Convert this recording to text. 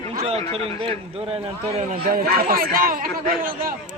Uncha turing, do'raylan, to'raylan.